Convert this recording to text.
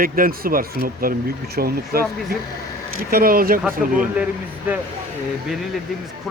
Beklentisi var Sinopların büyük bir çoğunlukla. Şu an bizim Bir karar alacak mısınız? Kategorilerimizde belirlediğimiz